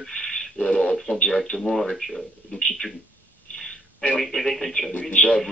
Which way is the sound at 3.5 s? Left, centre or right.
Centre.